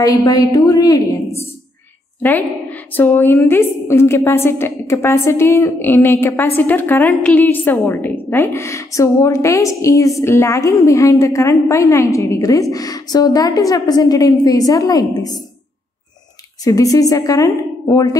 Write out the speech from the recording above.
Pi by 2 radians, right? So in a capacitor, current leads the voltage, right? So voltage is lagging behind the current by 90 degrees. So that is represented in phasor like this. So this is the current, voltage.